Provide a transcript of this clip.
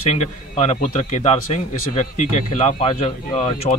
सिंह पुत्र केदार सिंह, इस व्यक्ति के खिलाफ आज 14।